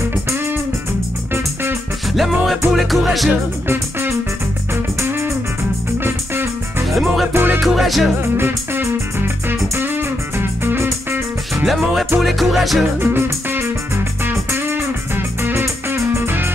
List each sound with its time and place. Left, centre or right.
1.3 s music: right
2.1 s music: centre
3.6 s music: right
6.0 s music: right
7.6 s music: centre
8.2 s music: right
11.6 s music: centre
13.0 s music: right